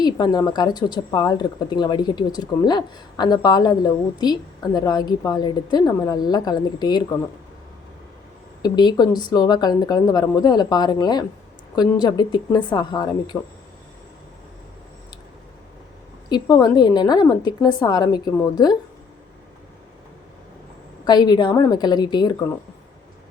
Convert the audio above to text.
இப்போ அந்த நம்ம கரைச்சி வச்ச பால் இருக்குது பார்த்திங்களா, வடிகட்டி வச்சுருக்கோம்ல, அந்த பால் அதில் ஊற்றி அந்த ராகி பால் எடுத்து நம்ம நல்லா கலந்துக்கிட்டே இருக்கணும். இப்படி கொஞ்சம் ஸ்லோவாக கலந்து கலந்து வரும்போது அதில் பாருங்களேன், கொஞ்சம் அப்படியே திக்னஸ் ஆக ஆரம்பிக்கும். இப்போ வந்து என்னென்னா, நம்ம திக்னஸ் ஆரம்பிக்கும் போது கைவிடாமல் நம்ம கிளறிட்டே இருக்கணும்.